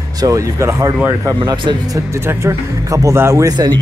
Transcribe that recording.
So you've got a hardwired carbon monoxide detector, couple that with an